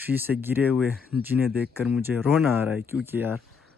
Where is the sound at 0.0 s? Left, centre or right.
Centre.